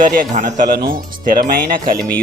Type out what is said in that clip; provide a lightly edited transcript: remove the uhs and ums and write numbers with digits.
ఘనతలను స్థిరమైన కలిమియు.